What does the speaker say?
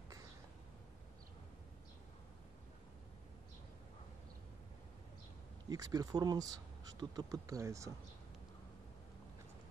X-Performance что-то пытается.